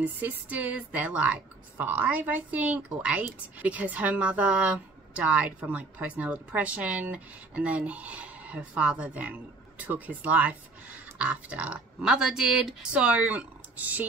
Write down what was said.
Sisters, they're like 5, I think, or 8, because her mother died from like postnatal depression, and then her father then took his life after mother did. So she